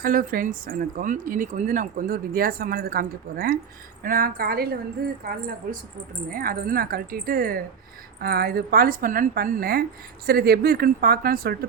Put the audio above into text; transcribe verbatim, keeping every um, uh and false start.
Hello friends, வணக்கம். இன்றைக்கி வந்து நான் உங்களுக்கு வந்து ஒரு வித்தியாசமானது காமிக்க போகிறேன். நான் காலையில் வந்து காலையில் கொலுசு போட்டிருந்தேன். அதை வந்து நான் கழட்டிட்டு இது பாலிஷ் பண்ணலான்னு பண்ணேன். சரி, இது எப்படி இருக்குன்னு பார்க்கலான்னு சொல்லிட்டு.